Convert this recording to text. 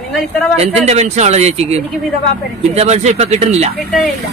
നിങ്ങൾ ഇത്ര എന്തിന്റെ പെൻഷനാണോ ചേച്ചിക്ക്? എനിക്ക് വിധവാ പെൻഷൻ. വിധവ പെൻഷൻ ഇപ്പൊ കിട്ടുന്നില്ല. കിട്ടുന്നില്ല.